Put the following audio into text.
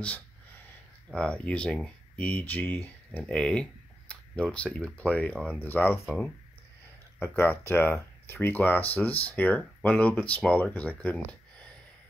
Using E, G, and A, notes that you would play on the xylophone. I've got three glasses here, one a little bit smaller because I couldn't